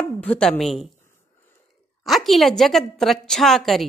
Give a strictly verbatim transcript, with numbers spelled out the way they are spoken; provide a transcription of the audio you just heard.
అద్భుతమే. అఖిల జగద్రక్షాకరి.